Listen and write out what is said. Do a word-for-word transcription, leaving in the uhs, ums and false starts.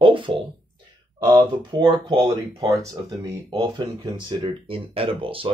Offal, uh, the poor quality parts of the meat often considered inedible. So.